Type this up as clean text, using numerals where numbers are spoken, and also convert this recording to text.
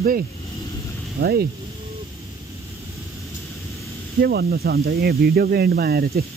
है। के भन्नु छ अन्त यहाँ भिडियोको एन्डमा आएर चाहिँ?